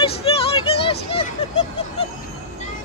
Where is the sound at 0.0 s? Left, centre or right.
Centre.